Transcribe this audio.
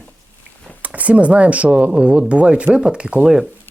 Всі ми знаємо, що от бувають випадки, коли